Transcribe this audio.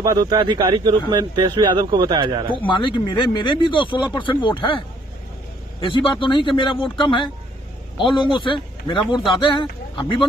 बाद उत्तराधिकारी के रूप में तेजस्वी यादव को बताया जा रहा है। तो मान लीजिए कि मेरे भी तो 16% वोट है, ऐसी बात तो नहीं कि मेरा वोट कम है और लोगों से, मेरा वोट ज्यादा है, हम भी।